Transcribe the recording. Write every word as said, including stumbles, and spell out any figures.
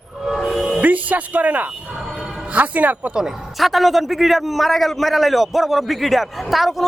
বিশ্বাস করে না হাসিনার পতনে। সাতান্ন জন ব্রিগেডিয়ার মারা গেল, মারা লাইলো, বড় বড় ব্রিগেডিয়ার, তারও কোনো।